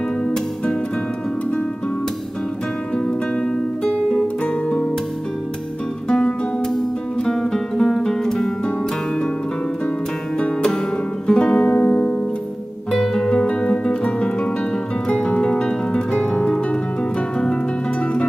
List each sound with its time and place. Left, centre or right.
6.0 s music: centre
11.2 s music: centre